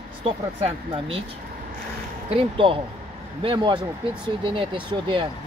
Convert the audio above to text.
100% мідь. Крім того, ми можемо підсоєдинити сюди.